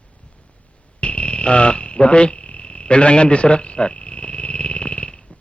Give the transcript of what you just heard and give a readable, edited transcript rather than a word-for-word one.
గోపి, వెళ్ళి రంగాన్ని తీసుకురా. సార్.